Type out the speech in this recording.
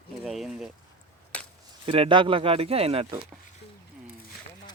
ఇది అయ్యింది. ఈ రెడ్ ఆకుల కాడికి అయినట్టు.